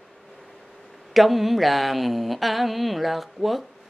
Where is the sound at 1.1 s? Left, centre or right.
Centre.